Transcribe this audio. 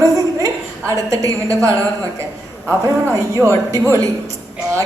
അടുത്ത ടീമിന്റെ പടമാണെന്നൊക്കെ. അപ്പൊ ഞാൻ പറഞ്ഞു, അയ്യോ അടിപൊളി.